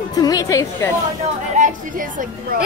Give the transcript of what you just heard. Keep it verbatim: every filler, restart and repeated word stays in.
To me, it tastes good. Oh no, it actually tastes like gross.